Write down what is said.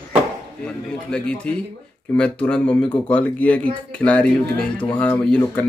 भूख लगी थी कि मैं तुरंत मम्मी को कॉल किया कि खिला रही हूँ कि नहीं, तो वहाँ ये लोग करने।